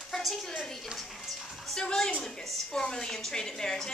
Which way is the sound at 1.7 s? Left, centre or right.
Centre.